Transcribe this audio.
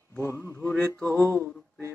বন্ধুরে তোর।